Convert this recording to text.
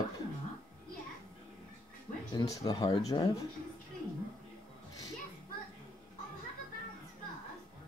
Into the hard drive.